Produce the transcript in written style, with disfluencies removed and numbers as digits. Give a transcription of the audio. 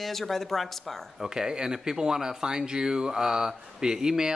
Is or by the Bronx Bar. Okay, and if people want to find you via email,